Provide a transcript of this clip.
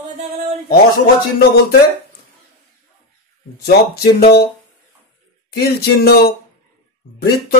অশুভ চিহ্ন বলতে জব চিহ্ন, তিল চিহ্ন, বৃত্ত।